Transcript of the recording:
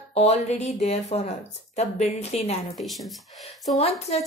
already there for us, the built-in annotations. So one such